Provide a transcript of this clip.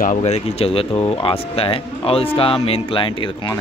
वगैरह की ज़रूरत हो आ सकता है। और इसका मेन क्लाइंट इरकॉन।